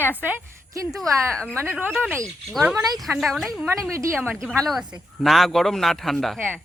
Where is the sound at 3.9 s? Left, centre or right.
Right.